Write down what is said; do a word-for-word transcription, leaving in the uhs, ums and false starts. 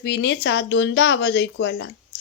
वीणेचा दोनदा आवाज ऐकू आला.